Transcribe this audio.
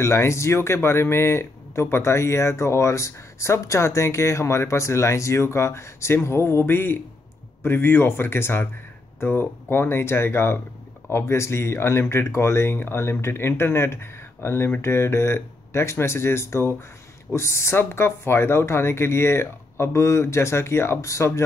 रिलायंस जियो के बारे में तो पता ही है, तो और सब चाहते हैं कि हमारे पास रिलायंस जियो का सिम हो, वो भी प्रीव्यू ऑफ़र के साथ। तो कौन नहीं चाहेगा? Obviously unlimited calling, unlimited internet, unlimited text messages। तो उस सब का फ़ायदा उठाने के लिए अब जैसा कि अब सब।